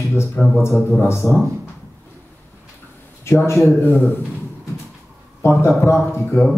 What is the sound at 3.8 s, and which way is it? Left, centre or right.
Speech, left.